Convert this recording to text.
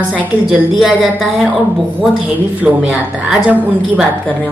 Cycle जल्दी आ जाता है और बहुत हैवी फ्लो में आता है। आज हम उनकी बात करने।